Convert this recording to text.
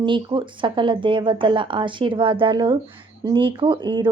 నీకు సకల దేవతల ఆశీర్వాదాలు నీకు ఈ.